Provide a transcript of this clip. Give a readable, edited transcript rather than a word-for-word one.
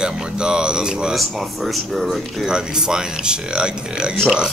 Got more dogs. That's why. Yeah, man, this is my first girl right there. Probably be fighting and shit. I get it. I get why.